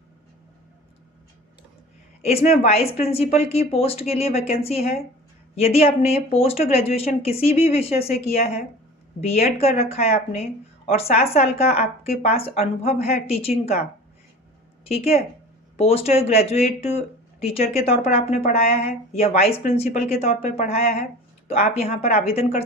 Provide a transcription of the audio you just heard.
इसमें vice principal की post के लिए वैकेंसी है। यदि आपने पोस्ट ग्रेजुएशन किसी भी विषय से किया है, बीएड कर रखा है आपने और 7 साल का आपके पास अनुभव है टीचिंग का, ठीक है, post graduate teacher के तौर पर आपने पढ़ाया है या वाइस प्रिंसिपल के तौर पर पढ़ाया है, तो आप यहाँ पर आवेदन कर।